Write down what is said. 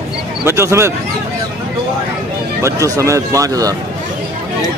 बच्चों समेत, बच्चों समेत 5000।